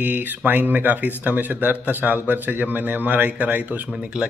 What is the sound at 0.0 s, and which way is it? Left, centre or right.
Speech, right.